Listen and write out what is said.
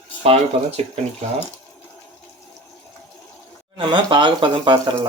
பாகுபதம் check பண்ணிக்கலாம். நம்ம பாகுபதம் பார்த்துடலாம்.